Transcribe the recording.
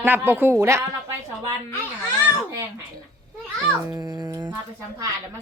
นับบ่คู่แล้ว เราไปสวรรค์เราแทงให้น่ะ เออ พาไปสัมภาษณ์แล้วมา